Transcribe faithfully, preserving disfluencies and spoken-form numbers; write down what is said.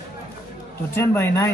तो ten by nine.